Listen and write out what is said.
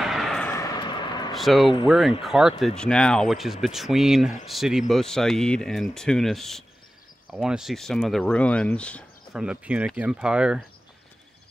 So we're in Carthage now, which is between Sidi Bou Said and Tunis. I want to see some of the ruins from the Punic Empire.